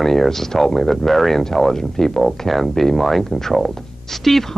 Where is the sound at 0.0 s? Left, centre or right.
Centre.